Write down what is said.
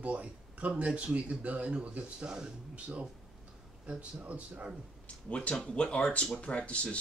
Boy, come next week at 9 and we'll get started. So that's how it started. What arts, what practices